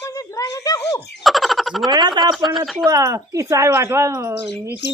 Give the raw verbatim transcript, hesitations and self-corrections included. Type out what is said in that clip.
જોયા તા, પણ તું આ કી સાર વાટવા નીચે.